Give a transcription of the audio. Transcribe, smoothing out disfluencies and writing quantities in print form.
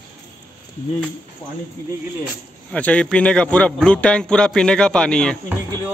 ये पानी पीने के लिए है। अच्छा, ये पीने का पूरा ब्लू टैंक पूरा पीने का पानी है। पीने के लिए।